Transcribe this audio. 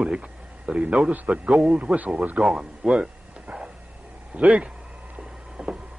Munich that he noticed the gold whistle was gone. What? Zeke!